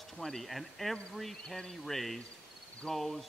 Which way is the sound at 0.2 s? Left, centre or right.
Centre.